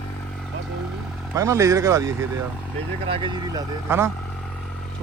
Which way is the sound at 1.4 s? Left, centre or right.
Centre.